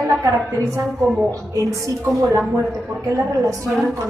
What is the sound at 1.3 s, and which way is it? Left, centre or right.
Speech, right.